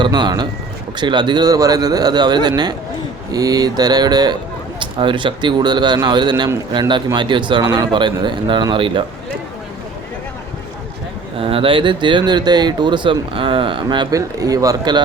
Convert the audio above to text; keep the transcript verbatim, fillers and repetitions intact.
ചേർന്നതാണ്. പക്ഷേ അധികൃതർ പറയുന്നത് അത് അവർ തന്നെ ഈ തിരയുടെ ആ ഒരു ശക്തി കൂടുതൽ കാരണം അവർ തന്നെ രണ്ടാക്കി മാറ്റി വെച്ചതാണെന്നാണ് പറയുന്നത്. എന്താണെന്നറിയില്ല. അതായത് തിരുവനന്തപുരത്തെ ഈ ടൂറിസം മാപ്പിൽ ഈ വർക്കല.